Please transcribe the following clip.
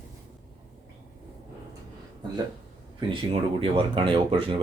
നല്ല ഫിനിഷിങ്ങോട് കൂടിയ വർക്കാണ് ഓപ്പറേഷൻ.